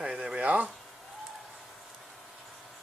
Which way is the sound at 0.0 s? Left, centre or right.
Right.